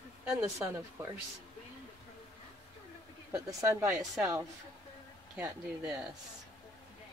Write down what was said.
And the sun, of course. But the sun by itself can't do this.